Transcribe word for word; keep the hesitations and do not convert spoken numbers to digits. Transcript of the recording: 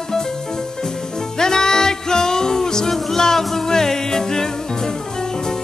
Then I close with love the way you do.